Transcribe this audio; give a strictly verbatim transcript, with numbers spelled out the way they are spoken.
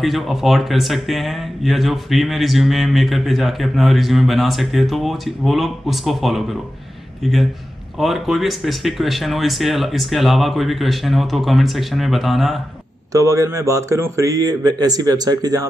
जो अफोर्ड कर सकते हैं या जो फ्री में रिज्यूमे मेकर पे जाके अपना रिज्यूमे बना सकते हैं, तो वो वो लोग उसको फॉलो करो, ठीक है। और कोई भी स्पेसिफिक क्वेश्चन हो, इसे इसके अलावा कोई भी क्वेश्चन हो तो कमेंट सेक्शन में बताना। तो अब अगर मैं बात करूं फ्री ऐसी वेबसाइट की जहां।